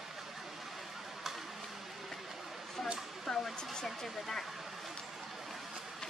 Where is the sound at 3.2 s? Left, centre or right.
Centre.